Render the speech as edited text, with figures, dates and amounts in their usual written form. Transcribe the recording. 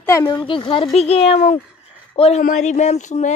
मैं उनके घर भी गया हूँ और हमारी मैम सुमैर।